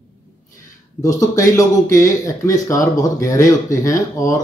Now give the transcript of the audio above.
दोस्तों, कई लोगों के एक्ने स्कार बहुत गहरे होते हैं और